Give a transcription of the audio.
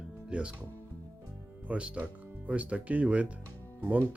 Леску. Ось так. Ось такий вид монтажу.